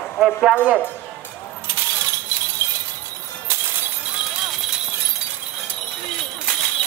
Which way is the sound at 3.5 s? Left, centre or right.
Right.